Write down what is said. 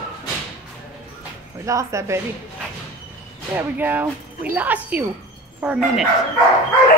We lost that baby. There we go. We lost you for a minute.